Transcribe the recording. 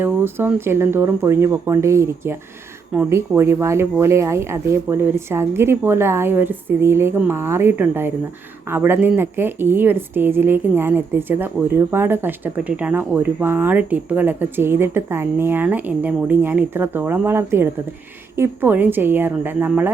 ദിവസവും ചെല്ലുന്തോറും പൊഴിഞ്ഞു പൊയ്ക്കൊണ്ടേയിരിക്കുക. മുടി കോഴിവാല് പോലെയായി, അതേപോലെ ഒരു ചകിരി പോലെ ആയ ഒരു സ്ഥിതിയിലേക്ക് മാറിയിട്ടുണ്ടായിരുന്നു. അവിടെ നിന്നൊക്കെ ഈ ഒരു സ്റ്റേജിലേക്ക് ഞാൻ എത്തിച്ചത് ഒരുപാട് കഷ്ടപ്പെട്ടിട്ടാണ്. ഒരുപാട് ടിപ്പുകളൊക്കെ ചെയ്തിട്ട് തന്നെയാണ് എന്റെ മുടി ഞാൻ ഇത്രത്തോളം വളർത്തിയെടുത്തത്. ഇപ്പോഴും ചെയ്യാറുണ്ട്. നമ്മൾ.